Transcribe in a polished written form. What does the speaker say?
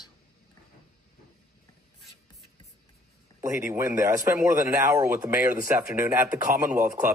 Lady win there. I spent more than an hour with the mayor this afternoon at the Commonwealth Club.